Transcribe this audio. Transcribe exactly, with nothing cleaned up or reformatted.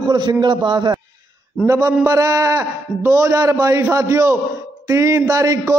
बिल्कुल single pass है। नवंबर है दो हज़ार बाईस साथियों, तीन तारीख को।